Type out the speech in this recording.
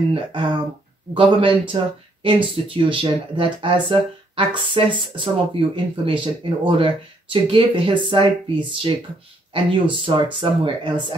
government institution that has access some of your information in order to give his side piece chick a new start somewhere else.